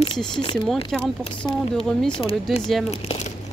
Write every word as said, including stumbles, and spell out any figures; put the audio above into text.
Ici, c'est moins quarante pour cent de remise sur le deuxième.